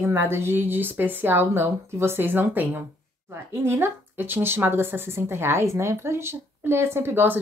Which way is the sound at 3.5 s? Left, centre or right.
Right.